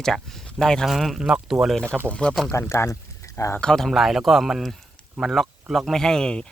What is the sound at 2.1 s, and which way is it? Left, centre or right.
Speech, left.